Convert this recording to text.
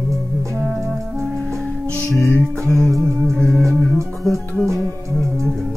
叱ること。